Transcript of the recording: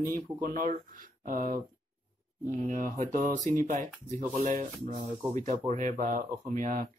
ফুকনৰ হয়তো চিনি পায় যিসকলে কবিতা পঢ়ে বা অসমীয়া।